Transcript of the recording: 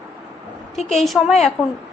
ঠিক এই সময় এখন।